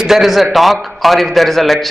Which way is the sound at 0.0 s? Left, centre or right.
Centre.